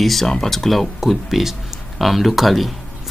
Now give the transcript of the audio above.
This particular code base locally.